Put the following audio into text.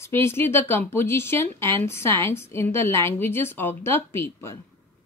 Especially the composition and songs in the languages of the people.